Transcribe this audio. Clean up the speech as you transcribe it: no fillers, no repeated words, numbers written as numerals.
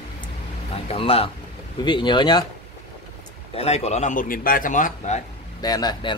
Đấy, cắm vào. Quý vị nhớ nhá. Cái này của nó là 1300W. Đấy, đèn này, đèn.